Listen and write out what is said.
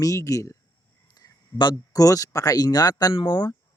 Tumigil. Bagkus pakaingatan mo.